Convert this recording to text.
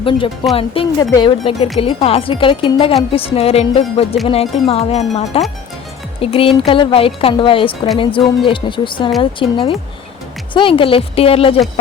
చెప్పు అంటే ఇంకా దేవుడి దగ్గరికి వెళ్ళి ఫాస్ట్ ఇక్కడ కింద కనిపిస్తున్నాయి రెండు బొజ్జ వినాయకులు మావే అనమాట. ఈ green colour white కండువా వేసుకున్నాను, నేను జూమ్ చేసిన చూస్తున్నారు కదా చిన్నవి. సో ఇంకా లెఫ్ట్ ఇయర్లో.